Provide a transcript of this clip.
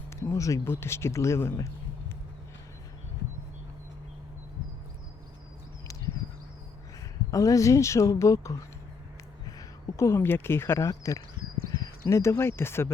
Можуть бути шкідливими. Але з іншого боку, у кого м'який характер, не давайте себе.